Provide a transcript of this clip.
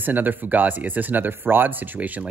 Is this another Fugazi? Is this another fraud situation?